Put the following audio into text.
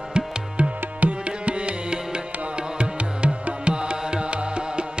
تجھ بن کون ہمارا۔